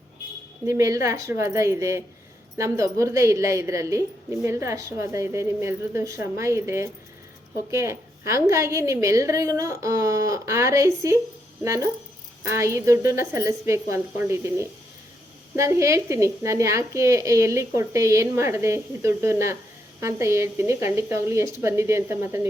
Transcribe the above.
ನಿಮ್ಮೆಲ್ಲರ ಆಶೀರ್ವಾದ ಇದೆ, ನಮ್ಮದು ಒಬ್ಬರದೇ ಇಲ್ಲ ಇದರಲ್ಲಿ. ನಿಮ್ಮೆಲ್ಲರ ಆಶೀರ್ವಾದ ಇದೆ, ನಿಮ್ಮೆಲ್ಲರದ್ದು ಶ್ರಮ ಇದೆ. ಓಕೆ, ಹಾಗಾಗಿ ನಿಮ್ಮೆಲ್ರಿಗೂ ಆರೈಸಿ ನಾನು ಈ ದುಡ್ಡನ್ನು ಸಲ್ಲಿಸಬೇಕು ಅಂದ್ಕೊಂಡಿದ್ದೀನಿ. ನಾನು ಹೇಳ್ತೀನಿ, ನಾನು ಯಾಕೆ, ಎಲ್ಲಿ ಕೊಟ್ಟೆ, ಏನು ಮಾಡಿದೆ ಈ ದುಡ್ಡನ್ನು ಅಂತ ಹೇಳ್ತೀನಿ. ಖಂಡಿತವಾಗ್ಲೂ ಎಷ್ಟು ಬಂದಿದೆ ಅಂತ ಮಾತ್ರ.